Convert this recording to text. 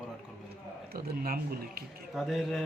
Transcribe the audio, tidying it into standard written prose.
Forward করবো এরকম। তাদের নামগুলি কি কি? তাদের?